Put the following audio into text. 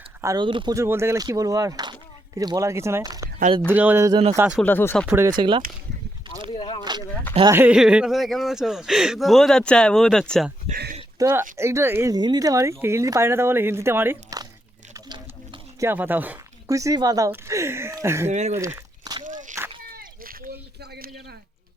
আর রোদুর প্রচুর বলতে গেলে কি বলবো, আর কিছু বলার কিছু নাই। আর দুর্গা পূজার জন্য কাশফুল টাশফুল সব ফুটে গেছে এগুলা। হ্যাঁ, কেমন আছো? বহুত আচ্ছা, বহুত আচ্ছা। তো একটু এই হিন্দিতে মারি, হিন্দি পারি না তো বলে হিন্দিতে মারি। क्या बताओ, कुछ नहीं बताओ। मेरे को दे।